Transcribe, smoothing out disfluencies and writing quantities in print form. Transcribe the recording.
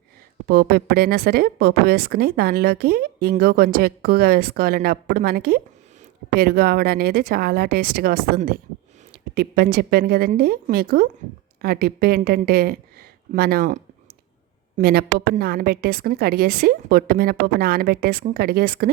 పోపు ఎప్పుడైనా సరే పోపు వేసుకుని దానిలోకి ఇంగువ కొంచెం ఎక్కువగా వేసుకోవాలండి. అప్పుడు మనకి పెరుగు ఆవడ అనేది చాలా టేస్ట్గా వస్తుంది. టిప్ అని చెప్పాను కదండి మీకు. ఆ టిప్ ఏంటంటే మనం మినప్పప్పు నానబెట్టేసుకుని కడిగేసి, పొట్టు మినప్పప్పు నానబెట్టేసుకుని కడిగేసుకుని.